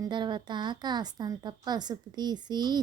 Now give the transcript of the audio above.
తర్వాత కాస్తంత పసుపు తీసి.